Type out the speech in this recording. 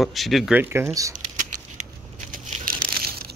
She did great, guys.